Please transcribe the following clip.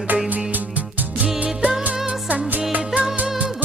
நீ. கீதம் சங்கீதம்.